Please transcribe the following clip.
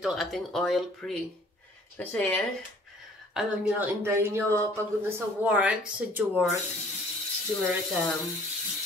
Itong ating oil free. Kasi, alam niyo lang, inday nyo, pagod na sa work, sa work, si American.